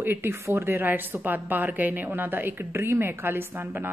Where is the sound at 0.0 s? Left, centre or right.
Right.